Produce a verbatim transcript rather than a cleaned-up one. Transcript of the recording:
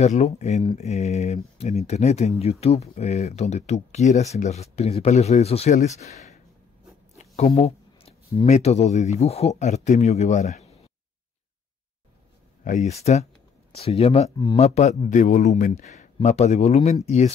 En, eh, en internet, en YouTube, eh, donde tú quieras, en las principales redes sociales, como Método de Dibujo Artemio Guevara. Ahí está, se llama Mapa de Volumen, Mapa de Volumen, y es